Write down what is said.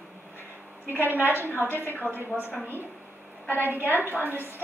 You can imagine how difficult it was for me, but I began to understand.